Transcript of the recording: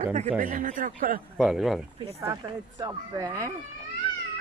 Guarda che bella matroccola. Quale, quale? Le fate le zoppe, eh?